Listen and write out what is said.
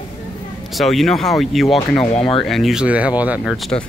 So you know how you walk into Walmart and usually they have all that nerd stuff?